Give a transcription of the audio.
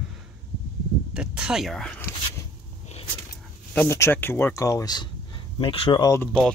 The tire. Double check your work always. Make sure all the bolts.